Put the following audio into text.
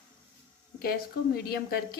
Gas को medium करके।